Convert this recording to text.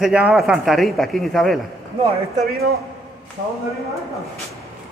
Se llamaba Santa Rita aquí en Isabela. No, este vino, ¿a dónde vino esta?